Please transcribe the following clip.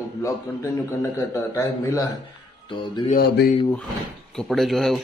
Blog continue करने का time मिला है। तो दिव्या अभी कपड़े जो है।